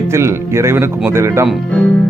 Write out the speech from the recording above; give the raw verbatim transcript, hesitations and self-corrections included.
இறைவனுக்கு முதலிடம்.